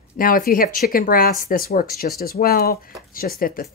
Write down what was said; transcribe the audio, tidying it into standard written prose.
Now, if you have chicken breast, this works just as well. It's just that the